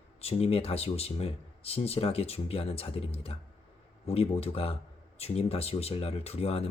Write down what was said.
주님의 다시 오심을 신실하게 준비하는 자들입니다. 우리 모두가 주님 다시 오실 날을 두려워하는